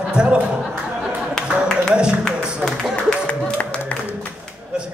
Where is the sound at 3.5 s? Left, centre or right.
Left.